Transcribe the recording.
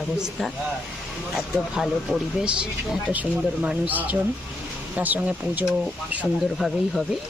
ব্যবস্থা, এত ভালো পরিবেশ, এত সুন্দর মানুষজন, তার সঙ্গে পুজো সুন্দরভাবেই হবে।